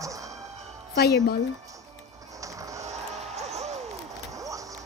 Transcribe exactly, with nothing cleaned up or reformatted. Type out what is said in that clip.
Fireball.